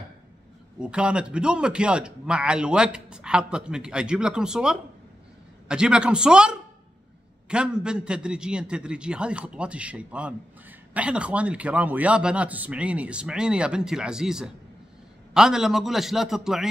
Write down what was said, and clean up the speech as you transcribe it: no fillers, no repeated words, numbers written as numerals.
وكانت بدون مكياج، مع الوقت حطت مكياج. أجيب لكم صور، أجيب لكم صور. كم بنت تدريجيا تدريجيا، هذه خطوات الشيطان. إحنا اخواني الكرام ويا بنات اسمعيني اسمعيني يا بنتي العزيزة، أنا لما أقول لك لا تطلعين.